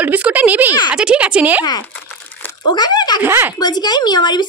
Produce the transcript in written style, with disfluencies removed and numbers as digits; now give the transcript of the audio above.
বিস্কুটটা নিবি? আচ্ছা ঠিক আছে নে। হ্যাঁ। ও কাকিমা, হ্যাঁ। বলছি কি আমি মিয়ামারি।